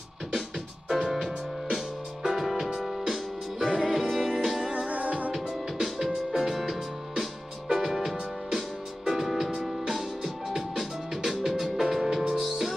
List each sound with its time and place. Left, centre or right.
0.8 s music: centre
4.2 s music: centre
4.8 s music: right
5.3 s music: centre